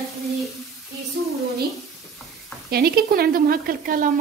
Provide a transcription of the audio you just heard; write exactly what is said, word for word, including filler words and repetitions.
اللي كيسولوني، يعني كيكون عندهم هكا الكلام.